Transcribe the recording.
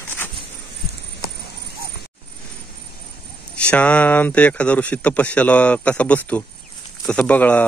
शांत एखादा ऋषी तपस्याला कसा बसतो तसा बगळा.